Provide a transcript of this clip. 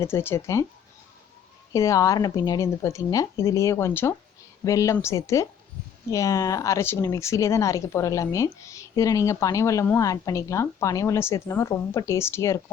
எடுத்து வச்சுருக்கேன். இது ஆறின பின்னாடி வந்து பார்த்திங்கன்னா இதுலேயே கொஞ்சம் வெல்லம் சேர்த்து அரைச்சிக்கணும். மிக்சிலே தான் நான் அரைக்க போகிறேன் எல்லாமே. இதில் நீங்கள் பனை வெல்லமும் ஆட் பண்ணிக்கலாம். பனை வெல்லம் சேர்த்துனோம்னா ரொம்ப டேஸ்டியாக இருக்கும்.